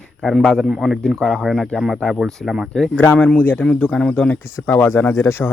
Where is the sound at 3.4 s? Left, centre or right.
Left.